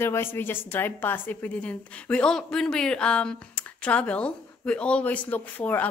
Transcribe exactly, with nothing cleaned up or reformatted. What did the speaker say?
Otherwise, we just drive past if we didn't. We all when we um travel, we always look for a.